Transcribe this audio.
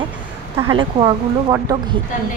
তাহলে কোয়াগুলো বড্ড।